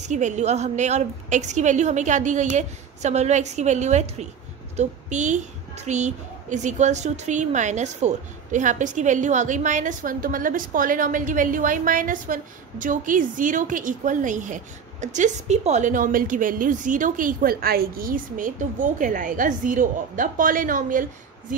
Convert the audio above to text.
की वैल्यू अब हमने, और x की वैल्यू हमें क्या दी गई है, समझ लो x की वैल्यू है 3, तो P3 is equals to 3 minus 4, तो यहाँ पे इसकी वैल्यू आ गई -1, तो मतलब इस पॉलिनॉमियल की वैल्यू आई -1, जो कि 0 के इक्वल नहीं है। जिस भी पॉलिनॉमियल की वैल्यू 0 के इक्वल आएगी इसमें, तो वो कहलाएगा 0 of the polynomial.